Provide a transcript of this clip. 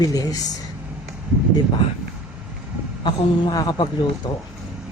Bilis. 'Di ba? Akong makakapagluto.